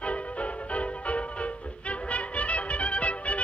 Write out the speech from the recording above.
(no speech)